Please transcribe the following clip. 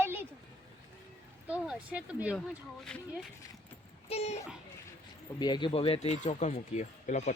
લીધો તો હશે તો બેગમાં જ હોવો જોઈએ. બેગે બવે તે ચોકર મૂકીએ પેલા.